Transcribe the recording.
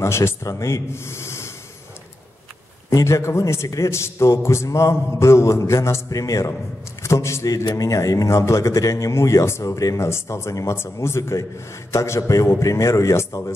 Нашей страны. Ни для кого не секрет, что Кузьма был для нас примером, в том числе и для меня. Именно благодаря нему я в свое время стал заниматься музыкой. Также по его примеру я стал